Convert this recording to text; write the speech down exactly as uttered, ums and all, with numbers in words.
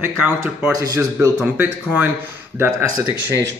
A Counterpart is just built on Bitcoin. That asset exchange.